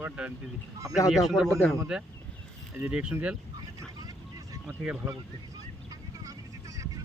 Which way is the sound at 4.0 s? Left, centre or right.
Right.